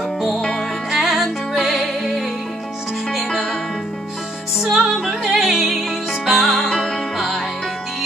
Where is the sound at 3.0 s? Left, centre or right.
Centre.